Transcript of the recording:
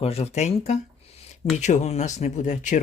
Жовтенька, нічого у нас не буде.